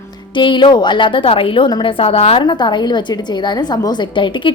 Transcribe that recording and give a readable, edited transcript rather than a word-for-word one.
ടൈലോ അല്ലാതെ തറയിലോ നമ്മുടെ സാധാരണ തറയിൽ വെച്ചിട്ട് ചെയ്താലും സംഭവം സെറ്റായിട്ട് കിട്ടും.